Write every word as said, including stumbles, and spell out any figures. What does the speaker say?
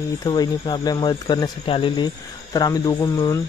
इथं वहिनी पण आपल्या मदत करण्यासाठी आलेली. तर आम्ही दोघं मिळून.